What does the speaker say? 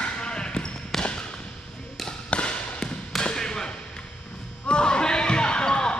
哎呀！